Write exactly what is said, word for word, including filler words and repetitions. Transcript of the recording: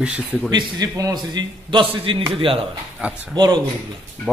বিশ সিসি করে, বিশ সিসি, পনেরো সিসি, দশ সিসির নিচে দেওয়া যাবে না। আচ্ছা। বড় গরুগুলো।